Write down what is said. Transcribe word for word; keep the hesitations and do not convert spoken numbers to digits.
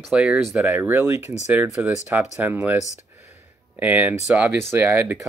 Players that I really considered for this top ten list. And so obviously I had to cut.